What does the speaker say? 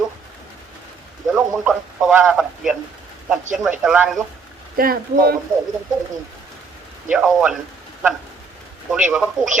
เดี๋ยวลงมึงก่อน เพราะว่ามันเขียน นั่นเขียนไว้ตารางอยู่ จ้าปู่ บอกมันบอกอยู่ตรงๆ นี่ เดี๋ยวเอาอันนั่น ตัวเลขไว้ก่อน ปู่เขีย